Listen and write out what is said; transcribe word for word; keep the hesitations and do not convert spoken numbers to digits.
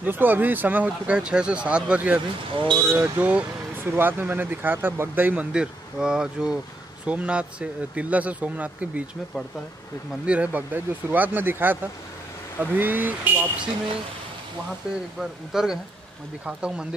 दोस्तों अभी समय हो चुका है छः से सात बज गए अभी। और जो शुरुआत में मैंने दिखाया था बगदाई मंदिर, जो सोमनाथ से तिल्दा से सोमनाथ के बीच में पड़ता है, एक मंदिर है बगदाई, जो शुरुआत में दिखाया था। अभी वापसी में वहाँ पे एक बार उतर गए हैं, मैं दिखाता हूँ मंदिर।